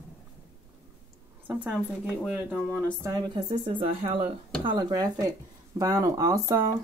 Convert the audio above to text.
Sometimes they get where it don't want to stay because this is a holographic vinyl also.